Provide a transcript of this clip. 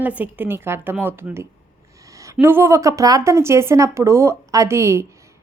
శక్తి నీకు అర్థమవుతుంది. నువ్వు ఒక ప్రార్థన చేసినప్పుడు అది